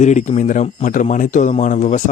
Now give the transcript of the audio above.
எதிரடிக்கும் இயந்திரம் மற்றும் அனைத்து விதமான விவசாய.